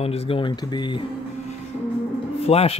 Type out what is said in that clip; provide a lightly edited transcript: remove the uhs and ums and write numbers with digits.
Is going to be flashing.